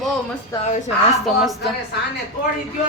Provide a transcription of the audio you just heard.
બહુ મસ્ત આવે છે, મસ્ત મસ્ત. સાને તોડી દ્યો.